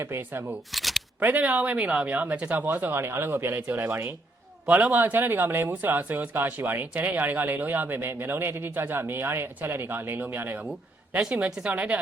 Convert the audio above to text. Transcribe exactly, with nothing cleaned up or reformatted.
ပေးဆပ်မှုပရိသတ်များအားလုံးပဲမင်္ဂလာပါဗျာ။ Manchester Ball ဆောင်ကနေအားလုံးကိုပြန်လည်ကြိုလိုက်ပါတယ်။ဘောလုံးမှာအချက်လက်တွေကမလိမ်ဘူးဆိုတာဆိုရိုးစကားရှိပါတယ်။ကျန်တဲ့အရာတွေကလိမ်လို့ရပေမဲ့မျက်လုံးနဲ့တိတိကျကျမြင်ရတဲ့အချက်လက်တွေကလိမ်လို့မရနိုင်ပါဘူး။လက်ရှိ Manchester United။